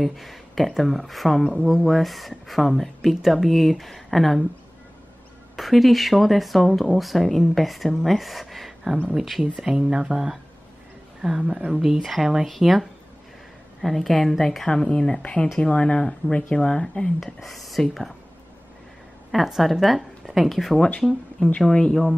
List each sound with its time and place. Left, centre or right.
0.0 s speech: centre
5.6 s speech: centre
9.4 s speech: centre
17.2 s speech: centre
19.3 s speech: centre
21.4 s speech: left